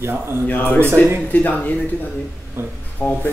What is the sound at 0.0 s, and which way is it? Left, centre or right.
Speech, right.